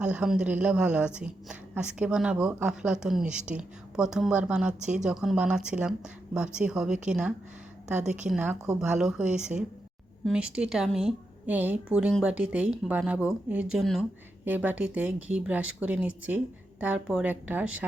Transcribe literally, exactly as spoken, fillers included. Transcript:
আলহামদুলিল্লাহ ভালো আছি। আজকে বানাবো আফলাতুন মিষ্টি। প্রথমবার বানাচ্ছি, যখন বানাচ্ছিলাম ভাবছি হবে কি না, তা দেখি না খুব ভালো হয়েছে। মিষ্টিটা আমি এই পুডিং বাটিতেই বানাবো, এর জন্য এই বাটিতে ঘি ব্রাশ করে নিচ্ছি। তারপর একটা।